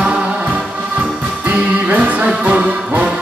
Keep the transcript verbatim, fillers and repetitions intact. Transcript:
Die Welt sei voll.